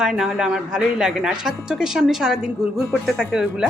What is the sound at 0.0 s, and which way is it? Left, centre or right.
Speech, centre.